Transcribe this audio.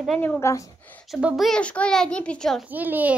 Не ругался. Чтобы были в школе одни пятерки или.